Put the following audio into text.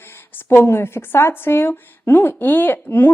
з повною фіксацією. Ну і